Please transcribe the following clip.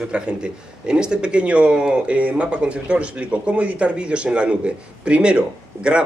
Otra gente. En este pequeño mapa conceptual explico cómo editar vídeos en la nube. Primero, graba.